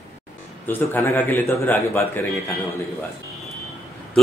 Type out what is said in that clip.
दोस्तों खाना खा के लेता हूँ, फिर आगे बात करेंगे खाना होने के बाद।